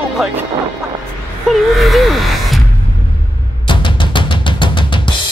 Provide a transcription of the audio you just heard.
Oh my God. Honey, what are you doing?